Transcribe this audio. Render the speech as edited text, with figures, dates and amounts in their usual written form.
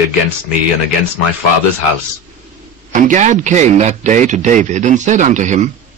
Against me and against my father's house. And Gad came that day to David, and said unto him,